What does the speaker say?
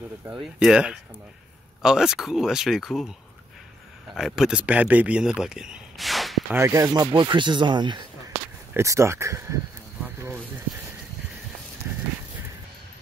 The belly. Yeah. Come up. Oh, that's cool. That's really cool. All right, put this bad baby in the bucket. All right, guys, my boy Chris is on. It's stuck.